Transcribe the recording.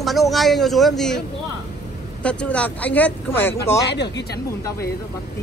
Bán hộ ngay anh nói dối em gì? Thật sự là anh hết, không phải là không có. Được cái chắn bùn tao về rồi bắn.